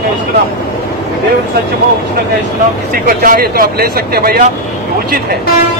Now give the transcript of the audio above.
ఇస్తున్నాం. దేవుని సత్యము ఉచితంగా ఇస్తున్నాం. किसी को चाहिए तो आप ले सकते हैं भैया, उचित है।